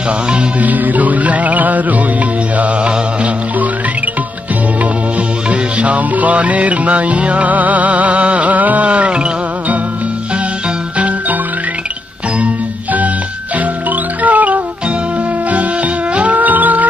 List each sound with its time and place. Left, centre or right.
0.6 s music: right
2.5 s mantra: right
5.5 s music: right
11.0 s music: right
14.2 s music: right
16.2 s music: right